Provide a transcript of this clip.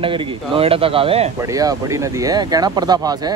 नगर की नोएडा तक आवे। बढ़िया बड़ी नदी है, कहना पर्दाफाश है।